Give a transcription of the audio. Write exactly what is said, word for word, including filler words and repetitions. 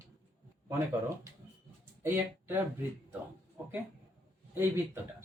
মনে করো এই একটা বৃত্ত, ওকে, এই বৃত্তটা।